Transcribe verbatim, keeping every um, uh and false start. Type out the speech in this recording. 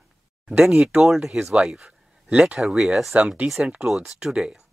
Then he told his wife, "Let her wear some decent clothes today."